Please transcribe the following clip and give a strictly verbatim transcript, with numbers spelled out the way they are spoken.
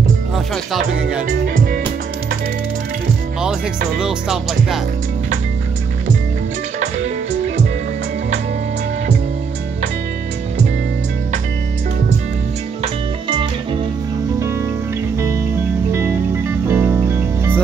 I'll try stomping again. All it takes is a little stomp like that.